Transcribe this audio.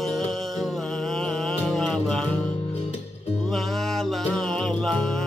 La la la la la.